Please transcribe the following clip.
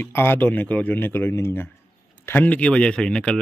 आधो निकरो जो निकरो ही नहीं है, ठंड की वजह से ही निकल।